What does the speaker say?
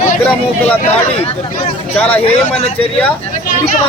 ఉగ్రమూకల దాడి చాలా హేయమైన చర్య.